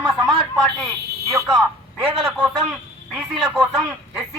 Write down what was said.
Samaj party ఈ యొక్క పేదల కోసం, బీసీల కోసం, ఎస్సీ.